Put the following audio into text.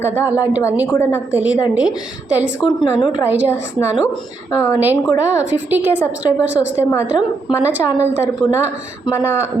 కదా, అలాంటివన్నీ కూడా నాకు తెలియదండి. తెలుసుకుంటున్నాను, ట్రై చేస్తున్నాను. నేను కూడా 50K subscribers వస్తే మాత్రం మన ఛానల్ తరపున మన.